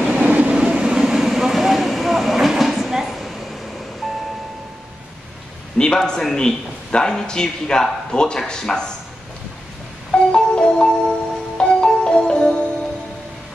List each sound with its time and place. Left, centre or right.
0.1 s train: right; by 3.3 s centre
4.0 s vehicle: centre
5.8 s a man's voice: centre
10.1 s music: centre